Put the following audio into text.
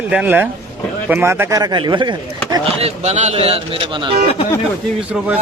त्यांना पण मग आता करा खाली बरं का. अरे बना लो यार, मेरे बना लो. होती 20 रुपये.